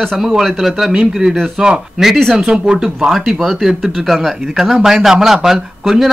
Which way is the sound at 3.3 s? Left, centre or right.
Centre.